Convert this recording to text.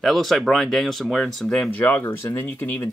That looks like Bryan Danielson wearing some damn joggers, and then you can even